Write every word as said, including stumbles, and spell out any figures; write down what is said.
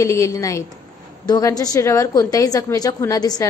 केली गेली नाहीत. दोघांच्या शरीरावर कोणत्याही जखमेच्या खुणा दिसल्या.